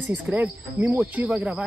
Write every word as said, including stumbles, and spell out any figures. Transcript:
Se inscreve, me motiva a gravar.